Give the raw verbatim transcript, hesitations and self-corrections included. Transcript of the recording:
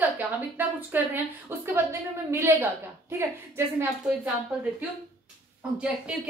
क्या, हम इतना कुछ कर रहे हैं उसके बदले में हमें मिलेगा क्या, ठीक है। जैसे मैं आपको एग्जांपल देती हूँ, ऑब्जेक्टिव।